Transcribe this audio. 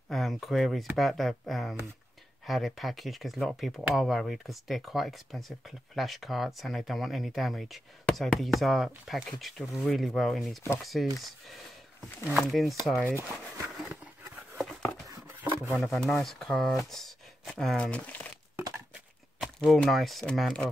queries about the how they're packaged, because a lot of people are worried because they're quite expensive flashcarts and they don't want any damage. So these are packaged really well in these boxes. And inside, one of our nice cards, real nice amount of